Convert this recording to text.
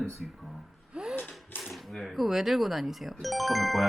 있으니까. 네. 그거 왜 들고 다니세요? 처음에 고양이.